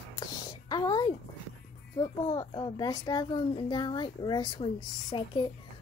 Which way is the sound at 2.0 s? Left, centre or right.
Centre.